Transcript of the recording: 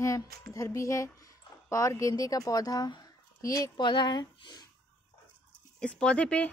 हैं, इधर भी है और गेंदे का पौधा, ये एक पौधा है। इस पौधे पे।